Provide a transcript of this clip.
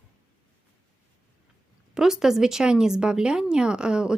Просто звичайні збавляння.